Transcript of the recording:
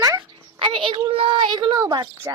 না? আর এগুলোও বাচ্চা।